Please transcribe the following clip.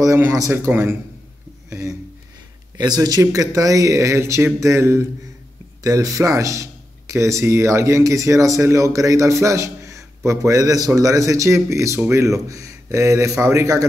Podemos hacer con él. Ese chip que está ahí es el chip del flash, que si alguien quisiera hacerle upgrade al flash, pues puede desoldar ese chip y subirlo. De fábrica.